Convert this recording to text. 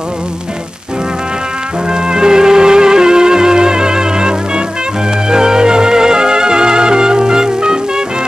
(no speech)